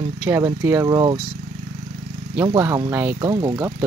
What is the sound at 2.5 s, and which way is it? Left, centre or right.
Speech, centre.